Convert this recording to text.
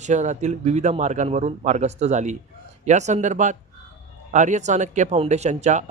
शहरातील विविध मार्गांवरून मार्गस्थ झाली. या संदर्भात आर्य चाणक्य फाउंडेशनच्या.